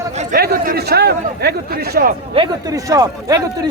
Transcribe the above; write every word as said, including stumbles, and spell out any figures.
একত্রিশশো, একত্রিশশো, একত্রিশশো, একত্রিশ।